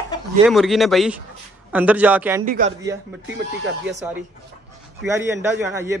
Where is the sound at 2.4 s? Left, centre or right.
Right.